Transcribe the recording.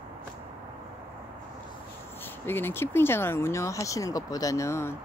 여기는 캠핑장을 운영하시는 것보다는.